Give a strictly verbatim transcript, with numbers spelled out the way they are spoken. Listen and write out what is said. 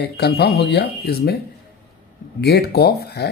Confirm हो गया इसमें गेट कॉफ है।